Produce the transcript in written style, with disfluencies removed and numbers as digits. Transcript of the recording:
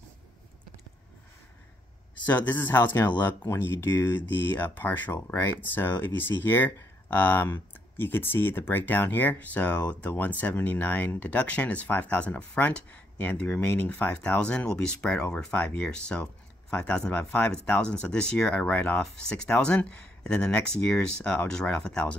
So this is how it's going to look when you do the partial, right? So if you see here, you could see the breakdown here. So the 179 deduction is 5,000 up front, and the remaining 5,000 will be spread over 5 years. So 5,000 divided by 5 is 1,000. So this year I write off 6,000, and then the next year's I'll just write off 1,000.